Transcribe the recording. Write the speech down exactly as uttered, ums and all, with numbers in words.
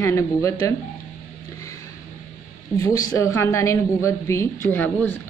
है नबूवत, वो ख़ानदान नबूवत भी जो है वो।